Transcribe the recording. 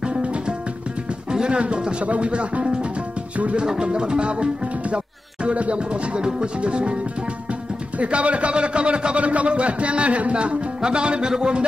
Yẽ na n dog tãnsoabã wɩbga sũur belgã kõm dabr paabo doora bɛm kʋrg siga lok siga sũuri. Kabr kabr kabr kabr kabr wa tẽngã rẽmba a bagr bẽdg.